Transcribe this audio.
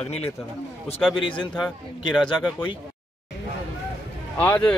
नहीं लेता था। उसका भी रीज़न था कि राजा का कोई। आज।